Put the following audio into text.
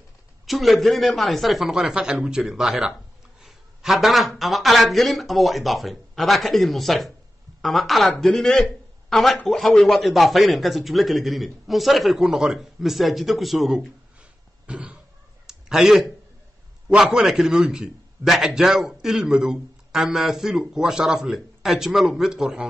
Jumlaad geline malansarifa noqone, fatxa lagu jerin daahira. Haddana ama alaad gelin ama waa idaafayn, adaa ka dhigin munsarif. Ama alaad geline ama waxa weya waad idaafayne, markaasa jumlo kala geline, munsarifay kuu noqone. Masaajida kusoo ogow. Haye, waa kuwana kelimooyinkii: dacjaa, ilmadow, amaathilu, kuwa sharaf leh, ajmalu, mid qurxoon.